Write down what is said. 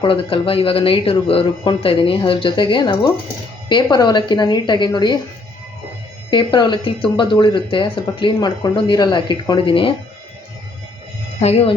ಮಾಡ್ಕೊಳ್ಳೋದಕ್ಕಲ್ವ. ಇವಾಗ ನೈಟ್ ರುಬ್ಕೊಳ್ತಾ ಇದ್ದೀನಿ. ಅದ್ರ ಜೊತೆಗೆ ನಾವು ಪೇಪರ್ ಅವಲಕ್ಕಿನ ನೀಟಾಗಿ ನೋಡಿ, ಪೇಪರ್ ಅವಲಕ್ಕಿಲಿ ತುಂಬ ಧೂಳಿರುತ್ತೆ, ಸ್ವಲ್ಪ ಕ್ಲೀನ್ ಮಾಡಿಕೊಂಡು ನೀರಲ್ಲಿ ಹಾಕಿ ಇಟ್ಕೊಂಡಿದ್ದೀನಿ. ಹಾಗೆ.